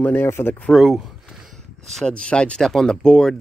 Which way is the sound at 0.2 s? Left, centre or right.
Left.